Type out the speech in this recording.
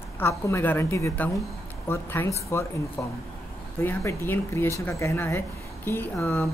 आपको मैं गारंटी देता हूँ और thanks for inform. तो यहाँ पे DN creation का कहना है कि।